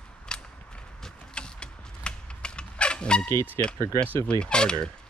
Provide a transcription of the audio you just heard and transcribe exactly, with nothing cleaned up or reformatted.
And the gates get progressively harder.